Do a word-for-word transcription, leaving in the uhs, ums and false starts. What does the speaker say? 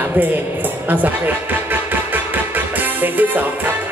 ามเพลงสองอ่ะสามเพลง เพลงที่สองครับ